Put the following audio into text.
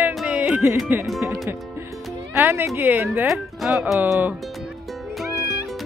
And again, да? Uh-oh.